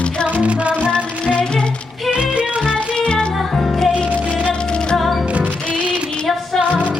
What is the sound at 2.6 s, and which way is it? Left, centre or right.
Music, left.